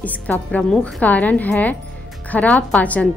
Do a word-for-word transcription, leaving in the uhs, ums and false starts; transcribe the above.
इसका प्रमुख कारण है खराब पाचन।